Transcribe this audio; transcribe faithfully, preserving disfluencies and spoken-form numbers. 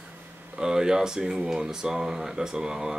Uh, y'all seen who on the song? That's all.